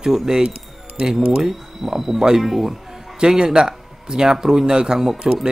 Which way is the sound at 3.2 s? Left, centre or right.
Right.